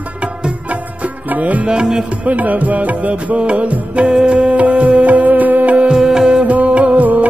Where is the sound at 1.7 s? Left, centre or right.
Centre.